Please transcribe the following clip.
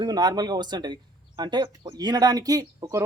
నార్మల్గా వస్తుంటుంది. అంటే ఈనడానికి ఒక.